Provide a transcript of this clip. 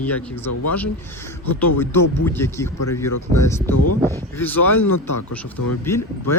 Ніяких зауважень, готовий до будь-яких перевірок на СТО. Візуально також автомобіль.